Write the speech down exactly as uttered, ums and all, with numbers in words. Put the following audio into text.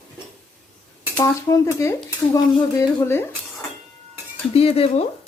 পাঁচফোড়ন থেকে সুগন্ধ বের হলে দিয়ে দেব।